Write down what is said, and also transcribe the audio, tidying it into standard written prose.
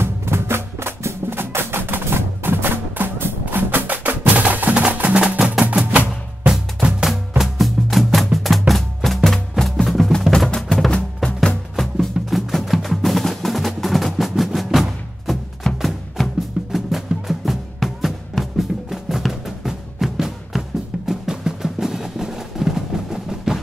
(no speech)